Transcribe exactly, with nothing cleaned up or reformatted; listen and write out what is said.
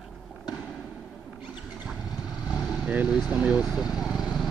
E aí, Luiz Tamioso.